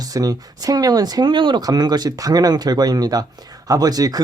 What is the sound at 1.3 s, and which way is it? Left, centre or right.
Speech, right.